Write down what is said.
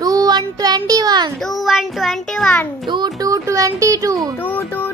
2 1 21. 2 1 21. 2 2 22. 2 2.